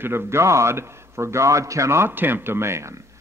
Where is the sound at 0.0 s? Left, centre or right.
Right.